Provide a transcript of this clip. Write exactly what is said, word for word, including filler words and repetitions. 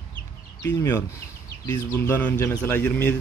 Bilmiyorum. Biz bundan önce mesela yirmi yedi.